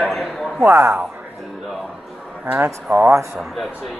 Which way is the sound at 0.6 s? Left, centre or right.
Right.